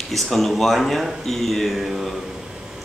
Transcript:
І сканування, і